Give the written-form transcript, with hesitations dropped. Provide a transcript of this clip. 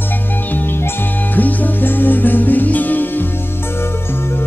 Cause I never.